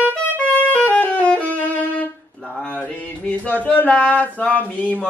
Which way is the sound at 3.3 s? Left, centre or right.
Left.